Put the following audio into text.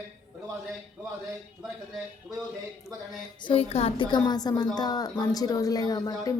So ఈ కార్తీక మాసం అంతా మంచి రోజులే కాబట్టి.